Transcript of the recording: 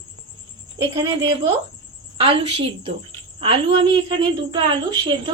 এখানে দেব আলু সিদ্ধ। আলু আমি এখানে দুটো আলু সেদ্ধ।